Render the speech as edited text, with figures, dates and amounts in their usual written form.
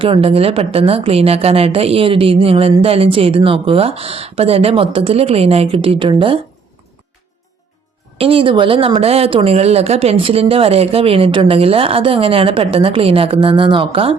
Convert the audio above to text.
ഉണ്ടെങ്കിൽ പെട്ടെന്ന് ക്ലീൻ ആക്കാനായിട്ട് ഈ ഒരു രീതി നിങ്ങൾ എന്തായാലും ചെയ്ത് നോക്കുക. അപ്പോൾ അതെന്റെ മൊത്തത്തിൽ ക്ലീനായി കിട്ടിയിട്ടുണ്ട്. ഇനി ഇതുപോലെ നമ്മുടെ തുണികളിലൊക്കെ പെൻസിലിന്റെ വരയൊക്കെ വീണിട്ടുണ്ടെങ്കിൽ അതെങ്ങനെയാണ് പെട്ടെന്ന് ക്ലീൻ ആക്കുന്നതെന്ന് നോക്കാം.